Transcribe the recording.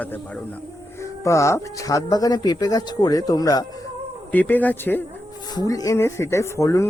পারো না, বা ছাদ বাগানে পেঁপে গাছ করে তোমরা পেঁপে গাছে ফুল এনে সেটাই ফলন।